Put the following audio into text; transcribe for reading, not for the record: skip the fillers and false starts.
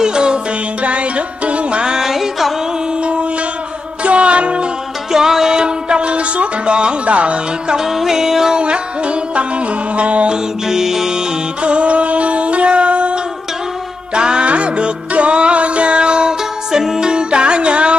Ưu phiền rai rứt mãi không nguôi, cho anh cho em trong suốt đoạn đời không hiu hắt tâm hồn vì thương nhớ. Trả được cho nhau xin trả nhau.